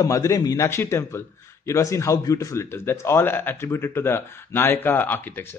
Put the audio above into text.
Madurai Meenakshi temple, you have seen how beautiful it is. That's all attributed to the Nayaka architecture.